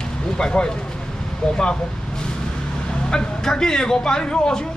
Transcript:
500块，500块。啊，较紧的500，你别乌想。